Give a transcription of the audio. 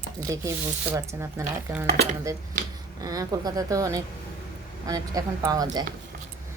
দেখেই বুঝতে পারছেন আপনারা, কেননা আমাদের কলকাতাতেও অনেক অনেক এখন পাওয়া যায়।